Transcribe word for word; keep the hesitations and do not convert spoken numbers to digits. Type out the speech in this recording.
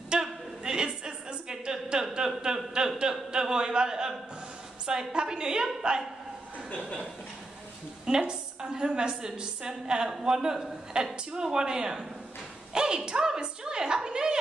Don't, it's, it's, it's okay. Don't, don't, don't, don't, don't, don't, don't worry about it. Um, it's like, Happy New Year. Bye. Next on her message sent at one at two oh one A M. Hey, Tom, it's Julia. Happy New Year.